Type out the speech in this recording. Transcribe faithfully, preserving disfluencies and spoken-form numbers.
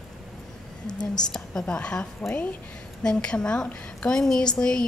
And then stop about halfway, then come out. Going Miesley,